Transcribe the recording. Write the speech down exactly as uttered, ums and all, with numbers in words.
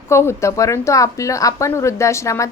होतं, परंतु आपलं आपण वृद्धाश्रमात.